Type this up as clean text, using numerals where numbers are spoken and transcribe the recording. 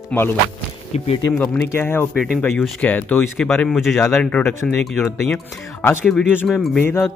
मालूम है कि पेटीएम कंपनी क्या है और पेटीएम का यूज़ क्या है, तो इसके बारे में मुझे ज़्यादा इंट्रोडक्शन देने की ज़रूरत नहीं है। आज के वीडियोस में मेरा